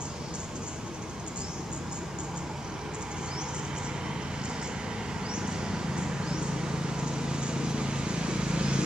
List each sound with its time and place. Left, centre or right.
5.3 s vehicle: right